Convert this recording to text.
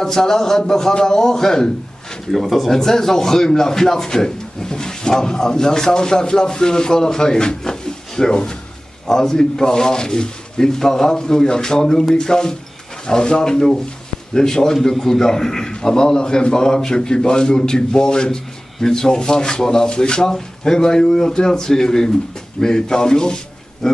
הצלחת בחדר אוכל. את זה זוכרים לפלפטה. זה עשה אותה פלפטה לכל החיים. זהו. אז התפרקנו, יצאנו מכאן, עזבנו. יש עוד נקודה. אמר לכם ברק שקיבלנו תגבורת מצרפת, צפון אפריקה, הם היו יותר צעירים מאיתנו.